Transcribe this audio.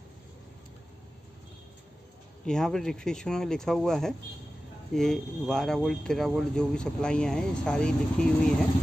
यहाँ पर डिस्क्रिप्शन में लिखा हुआ है ये 12 वोल्ट 13 वोल्ट जो भी सप्लाइयाँ हैं ये सारी लिखी हुई हैं।